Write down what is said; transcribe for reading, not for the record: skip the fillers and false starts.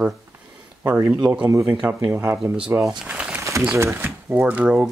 Or your local moving company will have them as well. These are wardrobe.